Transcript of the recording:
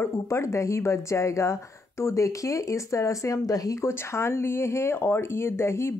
और ऊपर दही बच जाएगा। तो देखिए इस तरह से हम दही को छान लिए हैं और ये दही।